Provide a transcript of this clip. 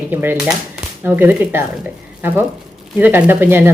മേടിക്കുമ്പോഴെല്ലാം നമുക്കിത് കിട്ടാറുണ്ട്. അപ്പം ഇത് കണ്ടപ്പോൾ ഞാൻ